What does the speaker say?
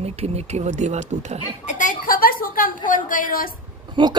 મીઠી મીઠી બધી વાતો થાય. તને ખબર શું કામ ફોન કર્યો? હું?